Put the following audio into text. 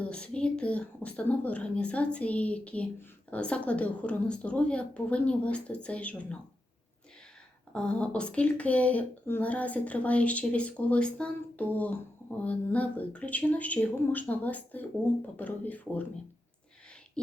Освіти, установи, організації, які заклади охорони здоров'я повинні вести цей журнал. Оскільки наразі триває ще військовий стан, то не виключено, що його можна вести у паперовій формі.